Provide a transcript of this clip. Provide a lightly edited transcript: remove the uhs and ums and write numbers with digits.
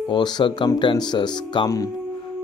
or circumstances come.